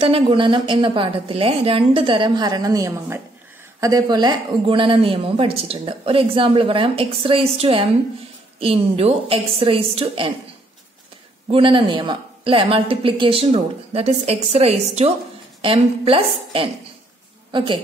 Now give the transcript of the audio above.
തന്നെ ഗുണനം എന്ന പാഠത്തിലെ രണ്ട് തരം ഹരണ നിയമങ്ങൾ, അതേപോലെ ഗുണന നിയമവും പഠിച്ചിട്ടുണ്ട്. ഒരു എക്സാമ്പിൾ പറയാം. X raise to m into x raise to n, ഗുണന നിയമം അല്ലെ, multiplication rule, that is x raise to m plus n. Okay.